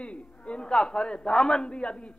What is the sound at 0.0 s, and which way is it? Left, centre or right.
A man's voice, left.